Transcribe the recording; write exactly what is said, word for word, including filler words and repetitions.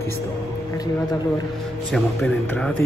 È arrivata l'ora. Siamo appena entrati.